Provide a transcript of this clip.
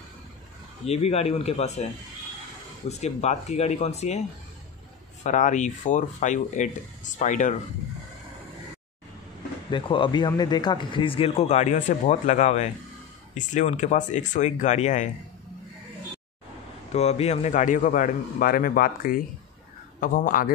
ये भी गाड़ी उनके पास है। उसके बाद की गाड़ी कौन सी है? Ferrari 458 spider. देखो अभी हमने देखा कि क्रिस गेल को गाड़ियों से बहुत लगाव है, इसलिए उनके पास 101 गाड़ियां हैं। तो अभी हमने गाड़ियों के बारे में बात की, अब हम आगे।